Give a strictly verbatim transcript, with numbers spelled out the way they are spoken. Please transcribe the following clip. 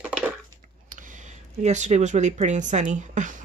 Yesterday was really pretty and sunny.